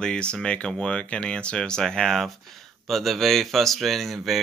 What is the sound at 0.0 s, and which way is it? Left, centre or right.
Speech, centre.